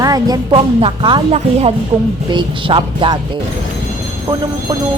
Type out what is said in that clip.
Yan po ang nakalakihan kong bake shop dati. Punong-puno.